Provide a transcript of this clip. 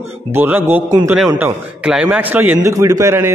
బుర్ర గోక్కుంటూనే ఉంటాం. క్లైమాక్స్లో ఎందుకు విడిపోయారు అనేది.